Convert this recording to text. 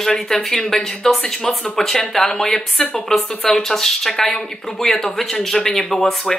Jeżeli ten film będzie dosyć mocno pocięty, ale moje psy po prostu cały czas szczekają i próbuję to wyciąć, żeby nie było słychać.